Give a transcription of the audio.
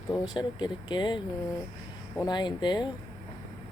또 새롭게 이렇게 온 아이인데요.